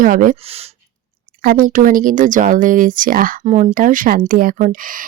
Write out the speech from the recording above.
হবে। আমি একটুখানি কিন্তু জল দিয়ে দিচ্ছি। আহ, মনটাও শান্তি এখন।